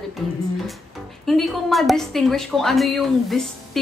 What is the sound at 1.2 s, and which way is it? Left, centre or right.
A woman's voice, centre.